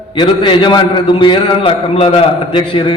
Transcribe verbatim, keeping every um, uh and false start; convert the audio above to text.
ಎರುತ್ತ ಯಜಮಾನ್ರೆ ದುಂಬು ಏರಲ್ಲ ಕಮಲದ ಅಧ್ಯಕ್ಷರು.